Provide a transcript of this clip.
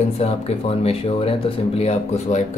आपके फ़ोन में शो हो रहे हैं, तो सिंपली आपको स्वाइप।